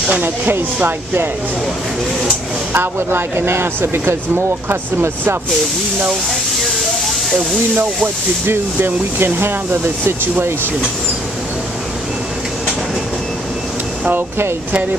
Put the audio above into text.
In a case like that? I would like an answer because more customers suffer. If we know what to do, then we can handle the situation. Okay, Teddy.